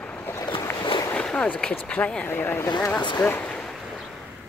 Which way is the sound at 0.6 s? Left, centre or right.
Left.